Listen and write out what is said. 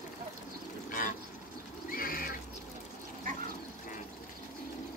(no speech)